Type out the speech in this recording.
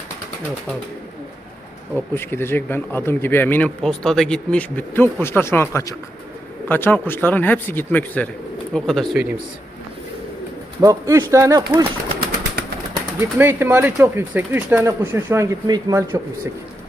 Yok abi. O kuş gidecek, ben adım gibi eminim. Posta da gitmiş. Bütün kuşlar şu an kaçık. Kaçan kuşların hepsi gitmek üzere. O kadar söyleyeyim size. Bak 3 tane kuş gitme ihtimali çok yüksek. 3 tane kuşun şu an gitme ihtimali çok yüksek.